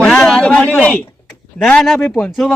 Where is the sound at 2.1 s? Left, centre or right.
Centre.